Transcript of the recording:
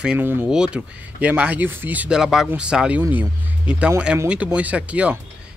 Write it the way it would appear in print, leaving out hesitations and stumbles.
Feno um no outro e é mais difícil dela bagunçar ali o ninho. Então é muito bom isso aqui, ó.